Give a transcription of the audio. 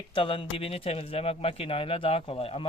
Dalın dibini temizlemek makinayla daha kolay ama.